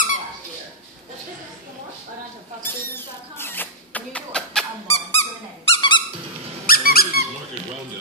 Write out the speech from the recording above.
Last year. That's business. For more, log on to foxbusiness.com. In New York, I'm Lauren Simonetti. Today's market roundup.